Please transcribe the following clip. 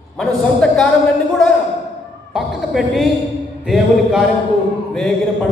మన సొంత కార్యములన్నీ కూడా పక్కకు పెట్టి దేవుని కార్యముకు వేగిర.